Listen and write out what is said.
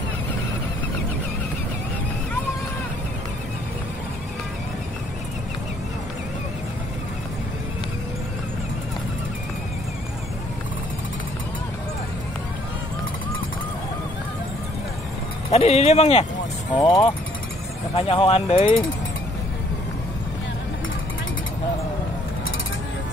Tadi di dieu Mang ya? Oh, kanyahoan deui.